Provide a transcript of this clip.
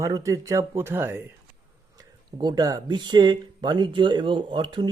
ভারতের চাপ কোথায়? গোটা বিশ্বে বাণিজ্য এবং অর্থনীতি।